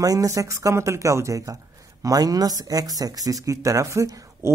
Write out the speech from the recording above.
Minus x का मतलब क्या हो जाएगा, minus x axis की तरफ।